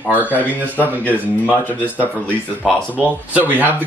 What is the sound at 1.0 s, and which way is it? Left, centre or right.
Speech, left.